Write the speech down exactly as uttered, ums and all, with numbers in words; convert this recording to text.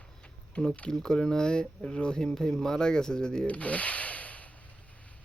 কোনো কিল করে নাই। রহিম ভাই মারা গেছে যদি একবার।